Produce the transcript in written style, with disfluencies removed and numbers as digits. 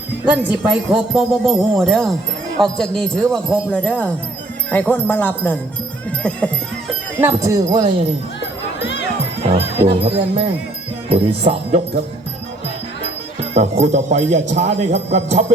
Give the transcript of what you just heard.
เงินสิไปครบบ่บ่บ่ฮู้เด้อออกจากนี้ถือว่าครบแล้วเด้อให้คนมารับนั่น นับถือว่าอะไรอย่างนี้ ดูครับ เตือนไหม คู่นี้3ยกครับ คู่ต่อไปอย่าช้านะครับกำชับ